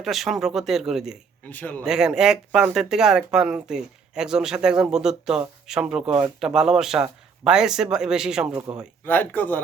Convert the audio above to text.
একটা সম্পর্ক তৈরি করে দেয়। ইনশাল্লাহ। দেখেন, এক প্রান্তের থেকে আরেক প্রান্তে একজনের সাথে একজন বন্ধুত্ব সম্পর্ক, একটা ভালোবাসা, বাইরের চেয়ে বেশি সম্পর্ক হয়। রাইট কথা।